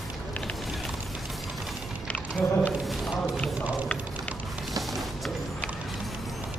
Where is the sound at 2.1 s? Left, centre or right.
Left.